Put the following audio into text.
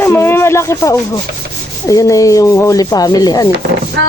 Mami, malaki pa ulo. Ayan na yung Holy Family. Ano?